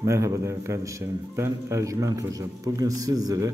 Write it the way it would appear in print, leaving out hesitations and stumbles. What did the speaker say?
Merhaba değerli kardeşlerim, ben Ercüment Hoca. Bugün sizlere